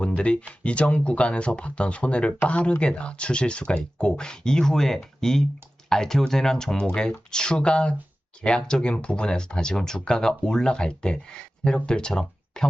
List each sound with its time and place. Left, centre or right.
0.1 s speech: left